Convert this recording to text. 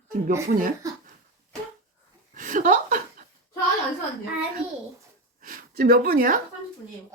지금 몇 분이야? 저 아직 안 샀는데요. 아니. 지금 몇 분이야? 30분이에요.